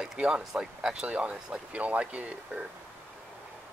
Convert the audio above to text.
Be honest, like actually honest. Like if you don't like it or.